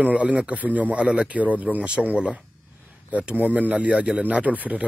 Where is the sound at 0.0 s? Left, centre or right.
Right.